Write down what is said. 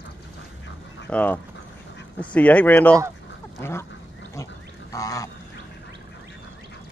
Oh, I see you. Hey, Randall.